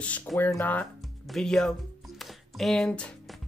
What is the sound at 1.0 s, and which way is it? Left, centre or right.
Music, centre.